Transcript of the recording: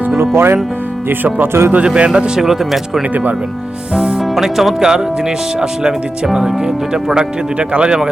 পরেন, যেসব প্রচলিত যে ব্র্যান্ড আছে সেগুলোতে ম্যাচ করে নিতে পারবেন। অনেক চমৎকার জিনিস আসলে আমি দিচ্ছি আপনাদেরকে। দুইটা প্রোডাক্টের দুইটা কালারই আমার।